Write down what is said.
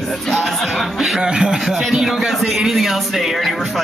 That's awesome. Jenny, you don't gotta say anything else today. You already were funny.